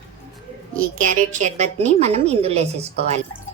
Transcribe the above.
ఈ క్యారెట్ షర్బత్ని మనం ఇందులో వేసేసుకోవాలి.